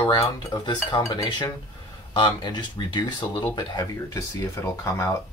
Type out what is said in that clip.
Round of this combination, and just reduce a little bit heavier to see if it'll come out.